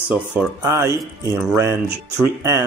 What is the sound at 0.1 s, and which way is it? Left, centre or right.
Speech, centre.